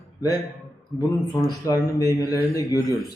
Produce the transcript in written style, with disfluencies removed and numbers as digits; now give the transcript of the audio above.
Ve bunun sonuçlarını, meyvelerini de görüyoruz.